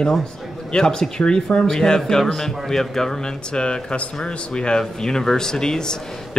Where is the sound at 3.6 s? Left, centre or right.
Left.